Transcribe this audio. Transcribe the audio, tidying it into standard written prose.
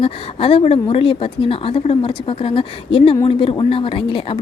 அதை விட முரளியை பார்த்தீங்கன்னா அதை விட முறைச்சி பார்க்குறாங்க. என்ன 3 பேரும் ஒன்றா வர்றாங்களே.